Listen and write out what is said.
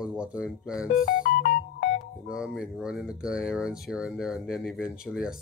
Watering plants, you know what I mean, running the errands here and there, and then eventually I